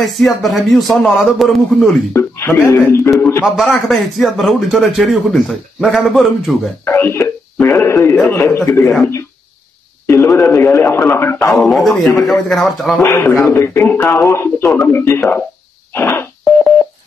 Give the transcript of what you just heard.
Siyaad Barre miyuu soo noolaado? Boramuu ku noolyihi? Ma baraanka bay ahayd Siyaad Barre u dhinto, Nigeria ku dhintay, markaa ma Boramuu joogaa? Ciise magaalo kale ay xeebta ka degaan ma jiro, iyo labadaa magaalo 24 saacadood loo Markaa way habar jeclaan. Wax kale kama degan intaa hoos oo dhan Ciisa.